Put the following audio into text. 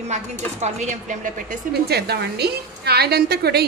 మగ్గించేసుకోవాలి. Medium ఫ్లేమ్లో పెట్టేసి చేద్దామండి. ఆయిల్ అంతా కూడా.